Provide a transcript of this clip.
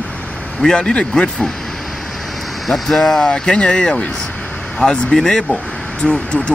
We are really grateful that Kenya Airways has been able to